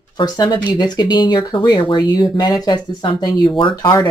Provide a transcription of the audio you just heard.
For some of you, this could be in your career where you have manifested something, you've worked hard